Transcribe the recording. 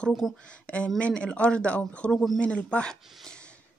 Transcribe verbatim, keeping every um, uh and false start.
بيخرجوا من الأرض أو بيخرجوا من البحر.